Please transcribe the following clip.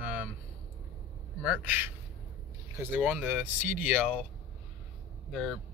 merch because they won the CDL. They're